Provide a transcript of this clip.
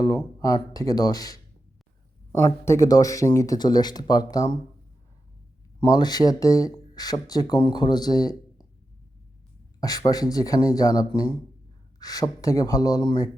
হলো 8 থেকে 10, 8 থেকে 10 রিঙ্গিতে চলে আসতে পারতাম। মালয়েশিয়াতে সবচেয়ে কম খরচে আশপাশে যেখানেই যান আপনি, সব থেকে ভালো হলো।